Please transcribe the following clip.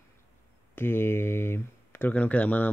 Que creo que no queda nada.